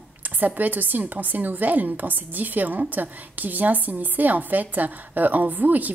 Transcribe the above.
Ça peut être aussi une pensée nouvelle, une pensée différente qui vient s'immiscer en fait en vous et qui